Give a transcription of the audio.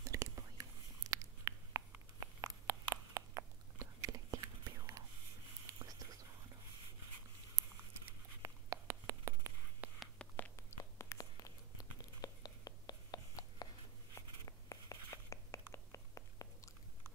Perché poi do anche in più questo suono.